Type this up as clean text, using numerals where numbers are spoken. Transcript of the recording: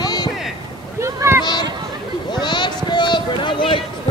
Come on. Relax, girls. Spread out, White.